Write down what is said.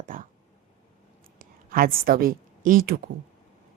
আজ তবে এইটুকু।